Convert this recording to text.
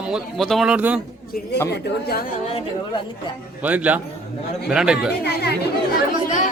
മൂത്ത മോളെടുത്തു വന്നിട്ടില്ല, വരാണ്ട ഇപ്പൊ.